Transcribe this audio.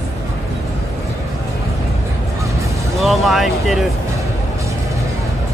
うわ、前見てる。